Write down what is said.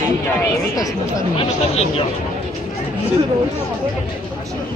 Ahorita no está.